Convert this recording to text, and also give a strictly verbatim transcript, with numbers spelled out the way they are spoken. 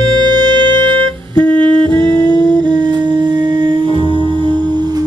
(no speech)